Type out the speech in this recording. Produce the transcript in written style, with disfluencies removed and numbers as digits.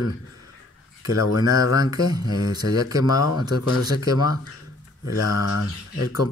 Que la bobina de arranque se haya quemado. Entonces cuando se quema, el